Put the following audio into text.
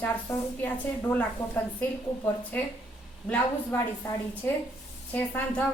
400 રૂપિયા છે. Dola cotton silk ઉપર છે, બ્લાઉઝવાળી સાડી છે, છે સાંધા.